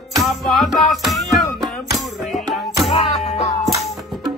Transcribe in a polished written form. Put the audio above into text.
हाबा जासेयावनो बुरैलांखो।